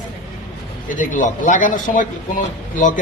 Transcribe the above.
এই যে লক লাগানোর সময় কোনো লকের।